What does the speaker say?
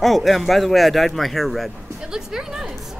Oh, and by the way, I dyed my hair red. It looks very nice.